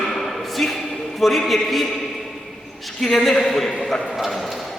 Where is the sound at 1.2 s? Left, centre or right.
Centre.